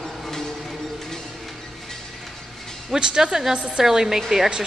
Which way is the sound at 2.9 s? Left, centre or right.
Centre.